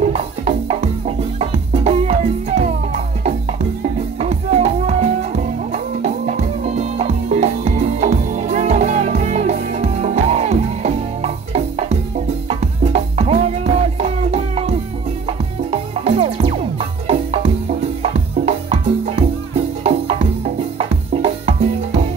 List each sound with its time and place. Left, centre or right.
0.0 s music: right
4.2 s music: right
18.7 s music: right